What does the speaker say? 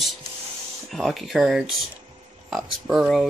Hockey cards, Alex Burrows.